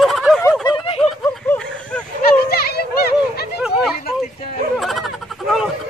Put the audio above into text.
Ate Cha, ayun pa! Ate Cha! Ayun, Ate Cha.